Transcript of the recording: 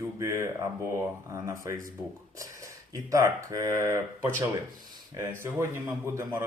YouTube або на Facebook. І так, почали. Сьогодні ми будемо